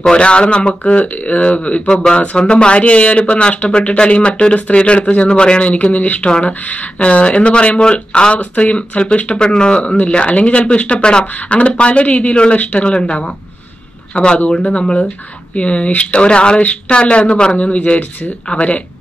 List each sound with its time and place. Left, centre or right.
0.1 s speech: left
1.9 s speech: left
9.4 s speech: left
17.6 s speech: left